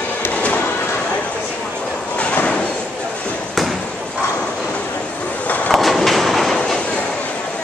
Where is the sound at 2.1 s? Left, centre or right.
Left.